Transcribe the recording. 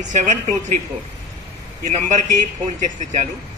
7234 ఈ నంబర్కి ఫోన్ చేస్తే చాలు.